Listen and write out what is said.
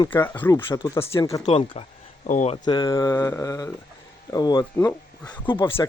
Грубша, тут стінка тонка. От, от. Ну, купа всяких.